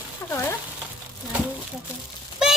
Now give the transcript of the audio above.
차가워요? 많이 차가워.